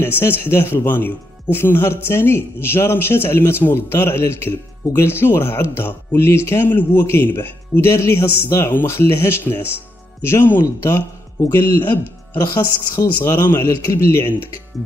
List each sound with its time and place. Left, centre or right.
0.2 s speech: left
12.9 s speech: left